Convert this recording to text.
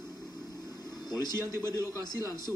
Polisi yang tiba di lokasi langsung